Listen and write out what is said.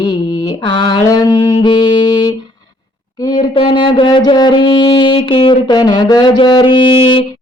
Alandi. Kirtan गजरी, kirtan गजरी.